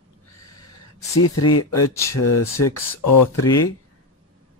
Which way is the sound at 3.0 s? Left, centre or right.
Left.